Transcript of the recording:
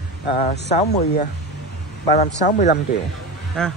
365 triệu ha.